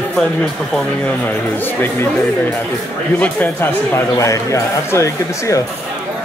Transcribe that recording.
Friend who's performing them, who's making me very, very happy. You look fantastic, by the way. Yeah, absolutely. Good to see you.